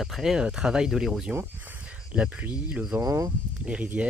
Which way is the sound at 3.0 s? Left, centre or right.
Right.